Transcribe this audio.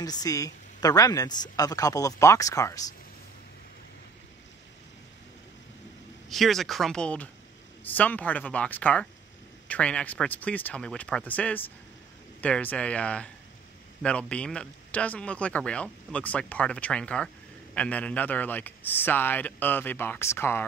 To see the remnants of a couple of boxcars. Here's a crumpled some part of a boxcar. Train experts, please tell me which part this is. There's a metal beam that doesn't look like a rail. It looks like part of a train car. And then another like side of a boxcar.